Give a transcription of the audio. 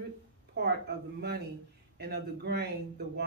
Part of the money, and of the grain the